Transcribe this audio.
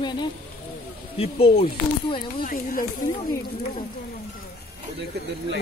है ना, हिप्पोज। तू है ना वो तेरी लड़की नहीं होगी एक दूसरे।